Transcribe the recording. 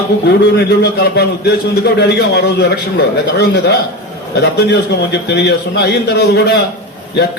గూడూరు నెల్లూరులో కలపాలని ఉద్దేశం ఉంది కాబట్టి అడిగాం ఆ రోజు ఎలక్షన్లో, లేదా అడగం కదా, అది అర్థం చేసుకోమని చెప్పి తెలియజేస్తున్నా. అయిన తర్వాత కూడా.